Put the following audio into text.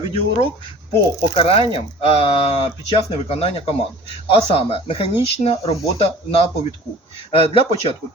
Відеоурок по покаранням під час невиконання команд, а саме механічна робота на повідку. Для початку.